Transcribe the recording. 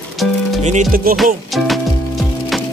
We need to go home.